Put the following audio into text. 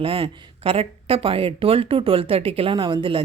கரெக்டாக 12 to 12:30க்கெல்லாம் நான் வந்து.